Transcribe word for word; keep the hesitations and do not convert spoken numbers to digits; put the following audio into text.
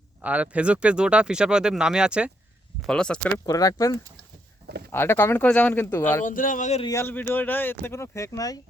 আর Facebook page দুটো fisher প্রদীপ নামে আছে, ফলো সাবস্ক্রাইব করে রাখবেন, আর একটা কমেন্ট করে যাবেন কিন্তু। আর বন্ধুরা, আমাদের রিয়েল ভিডিও এটা, এতে কোনো ফেক নাই।